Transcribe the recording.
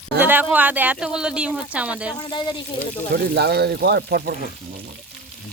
যে দেখো আর এতগুলো ডিম হচ্ছে আমাদের। শরীর লাড়ালাড়ি কর, ফটফট কর।